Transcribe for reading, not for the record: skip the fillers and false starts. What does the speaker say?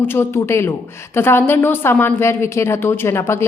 કૂચો તૂટેલો તથા અંદરનો સામાન વેરવિખેર હતો, જેના પગલે.